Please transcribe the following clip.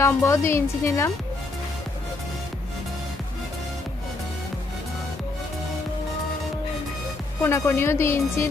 লম্বাও 2 ইঞ্চি নিলাম, কোনাকুনিও 2 ইঞ্চি।